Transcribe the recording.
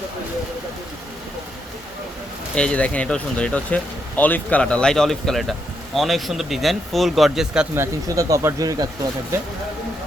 এই যে দেখেন, এটাও সুন্দর। এটা হচ্ছে অলিভ কালারটা, light olive colour. এটা অনেক সুন্দর ডিজাইন, ফুল গর্জেস কাজ, ম্যাচিং সুতা, কপার জরির কাজ করা থাকবে।